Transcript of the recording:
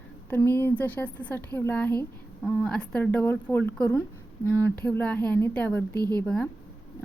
तर मी जशाच तसा ठेवला आहे, अस्तर डबल फोल्ड करून ठेवलं आहे आणि त्यावरती हे बघा.